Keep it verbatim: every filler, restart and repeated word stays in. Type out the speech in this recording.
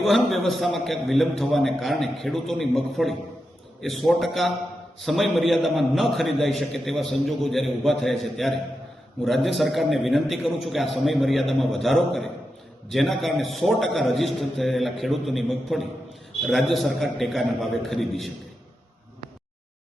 પરિવહન વ્યવસ્થામાં ક્યાંક વિલંબ થવાને કારણે ખેડૂતોની મગફળી એ સો ટકા સમય મર્યાદામાં ન ખરીદાઈ શકે તેવા સંજોગો જ્યારે ઊભા થયા છે, ત્યારે હું રાજ્ય સરકારને વિનંતી કરું છું કે આ સમય મર્યાદામાં વધારો કરે, જેના કારણે સો ટકા રજીસ્ટર થયેલા ખેડૂતોની મગફળી રાજ્ય સરકાર ટેકાના ભાવે ખરીદી શકે.